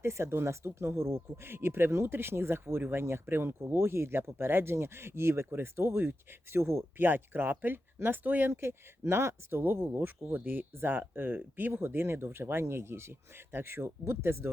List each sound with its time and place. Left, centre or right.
0.0 s speech: right